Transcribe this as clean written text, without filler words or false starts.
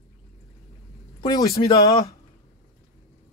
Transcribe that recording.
뿌리고 있습니다.